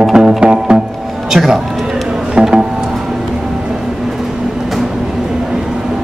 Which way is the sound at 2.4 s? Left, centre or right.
Centre.